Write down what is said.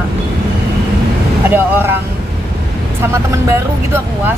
Ada orang sama temen baru gitu aku.